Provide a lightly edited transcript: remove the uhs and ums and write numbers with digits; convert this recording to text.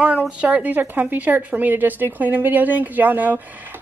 Arnold shirt. These are comfy shirts for me to just do cleaning videos in because y'all know